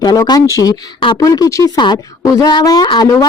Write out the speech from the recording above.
या लोकांची आपुलकीची साथ उजळावया आलोवा.